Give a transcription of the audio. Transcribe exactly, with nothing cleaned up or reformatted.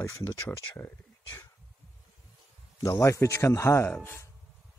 Life in the church age. The life which can have.